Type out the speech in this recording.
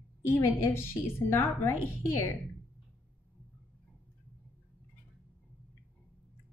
Even if she's not right here.